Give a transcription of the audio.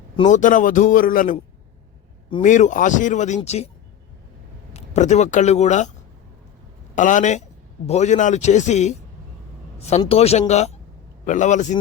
నూతన వధూవరులను మీరు ఆశీర్వదించి ప్రతి ఒక్కళ్ళు కూడా అలానే భోజనాలు చేసి సంతోషంగా వెళ్ళవలసింది.